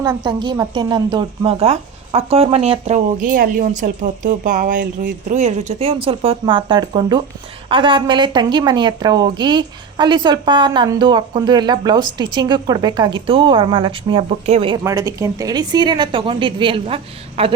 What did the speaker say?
ನನ್ನ ತಂಗಿ ಮತ್ತು ನನ್ನ ದೊಡ್ಡ ಮಗ ಅಕ್ಕವ್ರ ಮನೆ ಹತ್ರ ಹೋಗಿ ಅಲ್ಲಿ ಒಂದು ಸ್ವಲ್ಪ ಹೊತ್ತು ಭಾವ ಎಲ್ಲರೂ ಇದ್ದರು, ಎಲ್ಲರ ಜೊತೆ ಒಂದು ಸ್ವಲ್ಪ ಹೊತ್ತು ಮಾತಾಡಿಕೊಂಡು, ಅದಾದಮೇಲೆ ತಂಗಿ ಮನೆ ಹತ್ರ ಹೋಗಿ ಅಲ್ಲಿ ಸ್ವಲ್ಪ ನಂದು ಅಕ್ಕಂದು ಎಲ್ಲ ಬ್ಲೌಸ್ ಸ್ಟಿಚಿಂಗಿಗೆ ಕೊಡಬೇಕಾಗಿತ್ತು ವರಮಹಾಲಕ್ಷ್ಮಿ ಹಬ್ಬಕ್ಕೆ ವೇರ್ ಮಾಡೋದಕ್ಕೆ ಅಂತೇಳಿ ಸೀರೆನ ತೊಗೊಂಡಿದ್ವಿ ಅಲ್ವಾ, ಅದು.